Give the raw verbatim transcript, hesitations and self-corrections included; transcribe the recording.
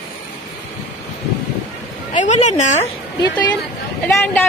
Ay, wala na. Dito yan. Wala, ang dami.